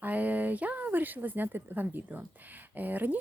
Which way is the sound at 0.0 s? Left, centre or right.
Right.